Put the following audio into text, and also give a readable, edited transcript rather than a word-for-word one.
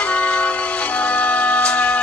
(no speech)